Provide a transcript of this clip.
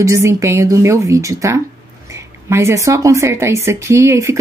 Desempenho do meu vídeo, tá? Mas é só consertar isso aqui, aí fica.